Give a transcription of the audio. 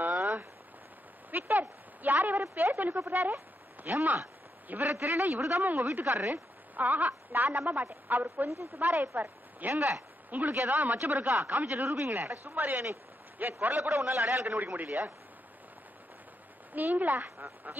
விட்டர், யார் இவரு பேர் சொல்லி கூப்பிடுறாரு? ஏம்மா இவரை தெரியல, இவருதாம்மா உங்க வீட்டுக்காரரு. ஆஹா, நான் நம்ப மாட்டேன். அவர் கொஞ்சம் சுமாரா இருப்பார். ஏங்க உங்களுக்கு ஏதாவது மச்சம் இருக்கா? காமிச்சு நிரூபிங்களே. சும்மாரியா நீ, என் குரலை கூட உன்னால அடையாளம் கண்டுபிடிக்க முடியலையா? நீங்களா?